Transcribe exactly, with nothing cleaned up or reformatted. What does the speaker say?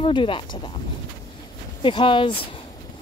Do that to them. Because